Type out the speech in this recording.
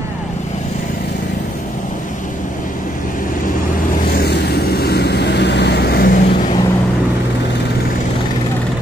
(no speech)